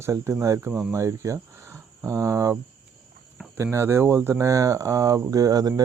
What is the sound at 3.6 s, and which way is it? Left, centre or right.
Speech, right.